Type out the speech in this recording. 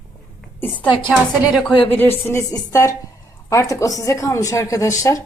İster kaselere koyabilirsiniz, ister artık o size kalmış arkadaşlar.